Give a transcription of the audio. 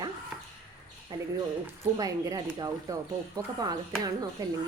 അല്ലെങ്കിൽ ഉപ്പും ഭയങ്കര അധികമാവും കേട്ടോ. അപ്പോൾ ഉപ്പൊക്കെ പാകത്തിനാണ് നോക്കുക, അല്ലെങ്കിൽ.